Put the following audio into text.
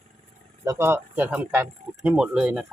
แล้วก็จะทำการขุดให้หมดเลยนะครับ